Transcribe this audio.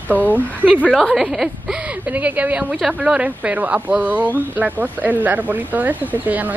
Todo mis flores. Miren que aquí había muchas flores, pero apodó la cosa, el arbolito ese, así que ya no.